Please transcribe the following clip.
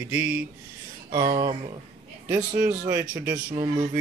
DVD. This is a traditional movie.